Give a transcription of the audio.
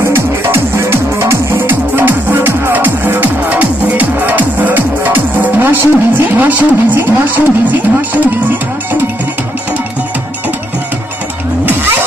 Roshan DJ, Roshan DJ, Roshan DJ, Roshan DJ, Roshan DJ.